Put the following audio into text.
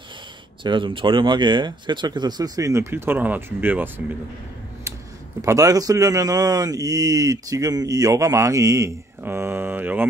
제가 좀 저렴하게 세척해서 쓸 수 있는 필터를 하나 준비해 봤습니다. 바다에서 쓰려면은 지금 이 여과망이